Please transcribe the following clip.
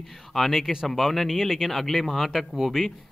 आने की संभावना नहीं है, लेकिन अगले माह तक वो भी।